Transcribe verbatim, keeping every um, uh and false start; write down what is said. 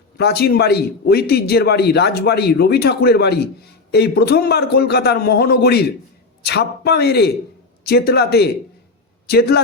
প্রাচীন বাড়ি, ঐতিহ্যের বাড়ি, রাজবাড়ি, রবি ঠাকুরের বাড়ি। এই প্রথমবার কলকাতার মহানগরীর ছাপ্পা মেরে চেতলাতে চেতলা।